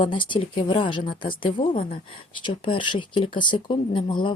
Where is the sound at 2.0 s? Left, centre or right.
Left.